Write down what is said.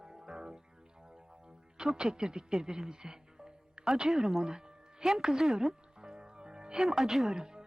Çok çektirdik birbirimize. Acıyorum ona. Hem kızıyorum, hem acıyorum.